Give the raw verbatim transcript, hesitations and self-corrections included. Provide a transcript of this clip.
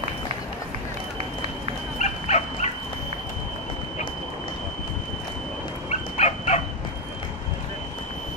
(no speech)